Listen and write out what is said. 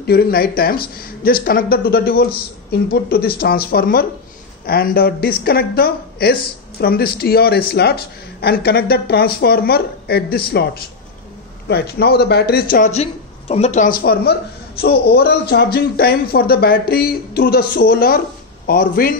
During night times, just connect the 230 volts input to this transformer and disconnect the S from this T or S slots and connect the transformer at this slots. Right now the battery is charging from the transformer. So overall charging time for the battery through the solar or wind.